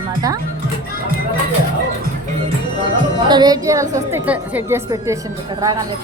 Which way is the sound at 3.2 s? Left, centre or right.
Centre.